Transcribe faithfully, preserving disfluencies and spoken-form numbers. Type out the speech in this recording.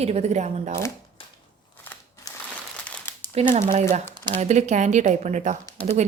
ഇരുപത് ഗ്രാം ഉണ്ടാവും. പിന്നെ നമ്മളെ ഇതാ, ഇതിൽ ക്യാൻഡി ടൈപ്പ് ഉണ്ട് കേട്ടോ. അത്.